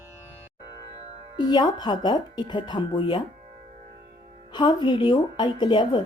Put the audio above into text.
या भागात इथं थांबूया. हा व्हिडिओ ऐकल्यावर.